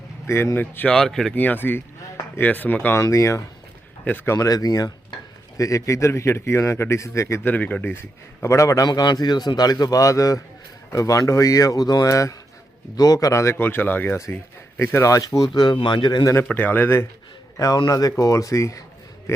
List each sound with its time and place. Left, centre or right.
0.3 s speech: left
0.9 s speech: centre
1.4 s speech: left
3.0 s a man's voice: left
4.4 s a man's voice: left
7.4 s speech: centre
8.4 s a man's voice: left
8.9 s a man's voice: left
12.0 s a man's voice: left
14.8 s a man's voice: left
15.6 s speech: left
16.5 s speech: left
17.7 s a man's voice: left